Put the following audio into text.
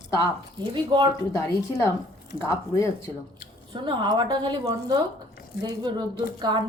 তাপ, হেভি গরম। একটু দাঁড়িয়েছিলাম, গা পুড়ে যাচ্ছিল। শোনো, হাওয়াটা খালি বন্ধ হোক, দেখবে রোদ্দুর কান।